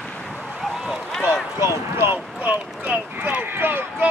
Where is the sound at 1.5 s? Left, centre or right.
Right.